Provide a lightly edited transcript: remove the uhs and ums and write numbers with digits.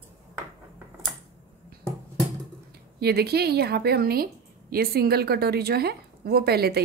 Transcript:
ये देखिए, यहाँ पे हमने ये सिंगल कटोरी जो है वो पहले तैयार।